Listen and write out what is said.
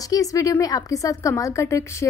आज की इस वीडियो में आपके साथ कमाल का ट्रिक शेयर।